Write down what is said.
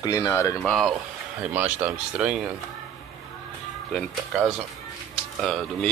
Culinária animal, a imagem tá estranha. Tô indo pra casa dormir.